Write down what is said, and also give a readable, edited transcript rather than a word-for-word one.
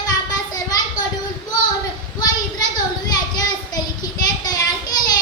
बाबा सर्वांकडून मोर व इंद्रधनु याचे हस्तलिखिते तयार केले.